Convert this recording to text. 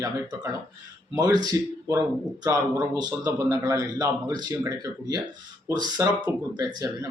அமைப்புகளும் மகிழ்ச்சி, உறவு, உற்றார் உறவு, சொந்த பந்தங்களால் எல்லா மகிழ்ச்சியும் கிடைக்கக்கூடிய ஒரு சிறப்பு குரு பயிற்சி அப்படின்னு.